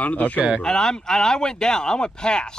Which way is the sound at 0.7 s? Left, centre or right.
Centre.